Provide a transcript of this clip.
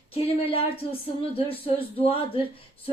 Kelimeler tılsımlıdır, söz duadır.